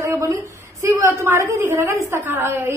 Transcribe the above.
बोली सिर्फ तुम्हारे को दिख रहा है रिश्ता खराब।